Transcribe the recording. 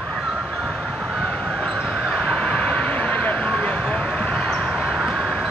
You ain't got nothing yet, boy.